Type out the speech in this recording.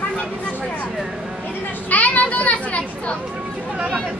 A ja mam 12 lat, co?